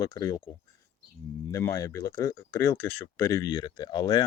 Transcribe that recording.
Білокрилку. Немає білокрилки, щоб перевірити, але.